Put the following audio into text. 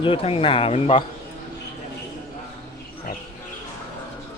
อยู่ทางหน้าแมันบ่ ครับ